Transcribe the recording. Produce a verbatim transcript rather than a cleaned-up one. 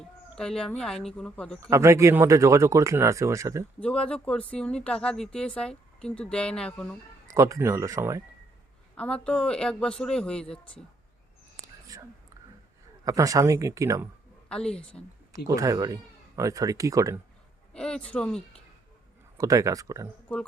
তাইলে আমি আইনি কোনো পদক্ষেপ আপনারা কি এর মধ্যে যোগাযোগ করেছিলেন নার্সিংহোমের সাথে? যোগাযোগ করছি, উনি টাকা দিতে চায় কিন্তু দেয় না এখনো। কতদিন হলো সময়? আমার তো এক বছরে হয়ে যাচ্ছে। আপনার স্বামী কি- কি নাম? আলী হাসান। কোথায় বাড়ি? ওই সরি, কি করেন? এই শ্রমিক। কোথায় কাজ করেন? কলকাতা।